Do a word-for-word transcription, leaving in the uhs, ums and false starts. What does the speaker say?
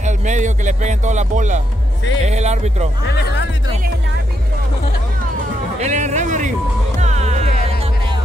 Al medio que le peguen todas las bolas. Sí. Es el árbitro. Él es el árbitro. Él es el árbitro. Él es el referee. No, no creo.